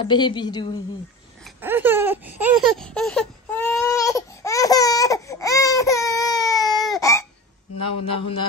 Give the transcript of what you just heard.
Baby doing? No, no, no.